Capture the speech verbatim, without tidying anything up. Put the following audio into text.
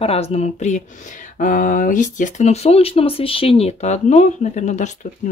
По-разному. При э, естественном солнечном освещении это одно, наверное, даже стоит.